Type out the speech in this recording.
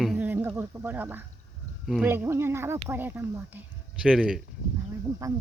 எங்கே கொடுக்க போகிறாப்பா? பிள்ளைக்கு கொஞ்சம் நான் குறைய தான் போட்டேன். சரி. அவளுக்கும் பங்கு.